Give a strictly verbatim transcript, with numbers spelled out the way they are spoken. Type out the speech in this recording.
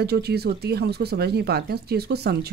जो चीज़ होती है हम उसको समझ नहीं पाते हैं, उस चीज़ को समझो।